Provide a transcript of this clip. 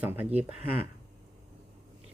2025